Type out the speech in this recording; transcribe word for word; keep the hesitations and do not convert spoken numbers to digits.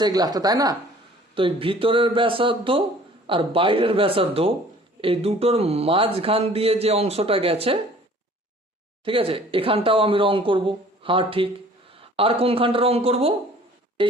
এই গ্লাসটা, তাই না? তো এই ভিতরের ব্যাসার্ধ আর বাইরের ব্যাসার্ধ, এই দুটোর মাঝখান দিয়ে যে অংশটা গেছে, ঠিক আছে, এখানটাও আমি রং করব। হ্যাঁ ঠিক। আর কোনখানটা রং করব? এই।